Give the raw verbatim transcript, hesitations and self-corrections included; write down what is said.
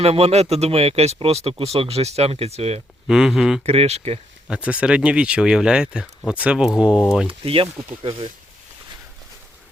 На монета, думаю, якась просто кусок жестянки цієї Угу. кришки. А це середньовіччя, уявляєте? Оце вогонь. Ти ямку покажи.